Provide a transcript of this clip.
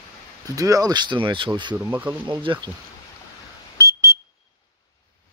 Düdüğe alıştırmaya çalışıyorum. Bakalım olacak mı?